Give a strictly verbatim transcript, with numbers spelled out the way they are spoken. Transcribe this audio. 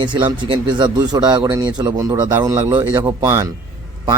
নিয়েছিলাম chicken pizza, দুইশো টাকা করে নিয়েছিল বন্ধুরা, দারুণ লাগলো। এই দেখো পান।